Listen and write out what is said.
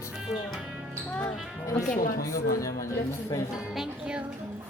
Okay. 同一个房间吗？你们分一下。 Thank you.